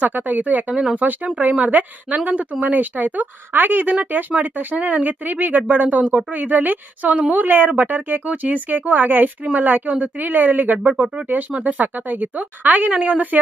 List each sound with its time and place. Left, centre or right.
0.0 s speech: right